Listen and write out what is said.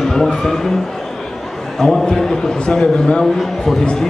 I want to thank him. I want to thank Dr. Hossam Elbermawy for his